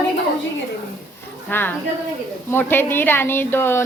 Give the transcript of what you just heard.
हां, मोठे दीर आणि दोन.